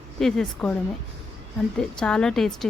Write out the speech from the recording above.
తీసేసుకోవడమే, అంతే. చాలా టేస్టీ.